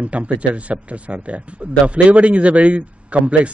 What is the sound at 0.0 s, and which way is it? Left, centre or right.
Speech, right.